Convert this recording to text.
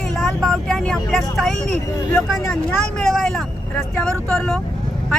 लाल बावट्याने आपल्या स्टाईलनी लोकांना न्याय मिळवायला रस्त्यावर उतरलो.